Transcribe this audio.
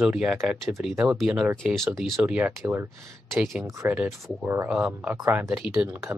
Zodiac activity. That would be another case of the Zodiac Killer taking credit for a crime that he didn't commit.